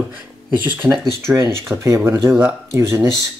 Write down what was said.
Is just connect this drainage clip here. We're going to do that using this.